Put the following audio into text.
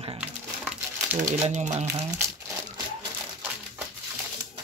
So, ilan yung maanghang?